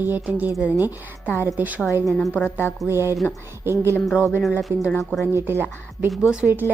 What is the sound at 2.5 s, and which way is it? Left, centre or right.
Music, left.